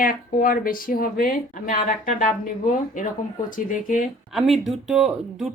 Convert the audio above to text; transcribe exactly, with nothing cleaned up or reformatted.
এক পোয়ার বেশি হবে। আমি আর একটা ডাব নিব এরকম কচি দেখে। আমি দুটো।